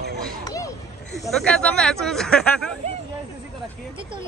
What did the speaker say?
तो कैसा महसूस हो रहा है?